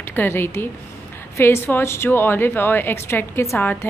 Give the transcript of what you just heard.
कर रही थी। फेस वॉश जो ऑलिव एक्सट्रैक्ट के साथ है।